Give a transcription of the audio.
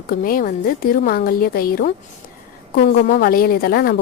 வந்து திருமாங்கல்ய கயிறும் குங்குமம் வளையல் இதெல்லாம் நம்ம